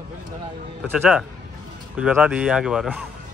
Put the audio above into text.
तो चाचा कुछ बता दीजिए यहाँ के बारे में।